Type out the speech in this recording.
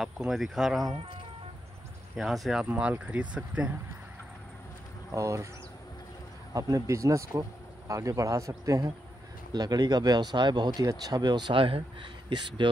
आपको मैं दिखा रहा हूँ। यहाँ से आप माल खरीद सकते हैं और अपने बिजनेस को आगे बढ़ा सकते हैं। लकड़ी का व्यवसाय बहुत ही अच्छा व्यवसाय है। इस।